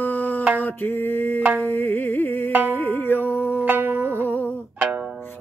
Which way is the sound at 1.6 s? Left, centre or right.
Left.